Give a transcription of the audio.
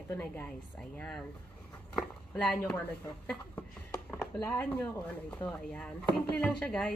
Ito na guys. Ayan. Hulaan nyo kung ano ito. Hulaan nyo kung ano ito. Ayan. Simple lang siya guys.